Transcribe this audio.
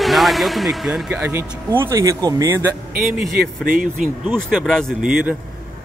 Na Águia Automecânica a gente usa e recomenda MG Freios, indústria brasileira.